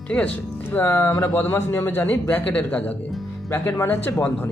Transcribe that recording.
ঠিক আছে, আমরা বদমাস নিয়মে জানি ব্র্যাকেটের কাজ আগে। ব্র্যাকেট মানে হচ্ছে বন্ধনী।